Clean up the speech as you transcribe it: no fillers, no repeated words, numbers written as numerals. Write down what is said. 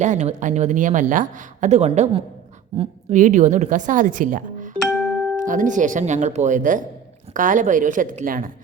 അനുവദനീയമല്ല. അതുകൊണ്ട് വീഡിയോ ഒന്നും എടുക്കാൻ സാധിച്ചില്ല. അതിനുശേഷം ഞങ്ങൾ പോയത് കാലഭൈരവ ക്ഷേത്രത്തിലാണ്.